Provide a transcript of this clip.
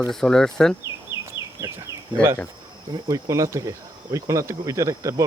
চলে এসছেন। আচ্ছা, এবার দেখেন। তুমি ওই কোণা থেকে ওইটার একটা বড়।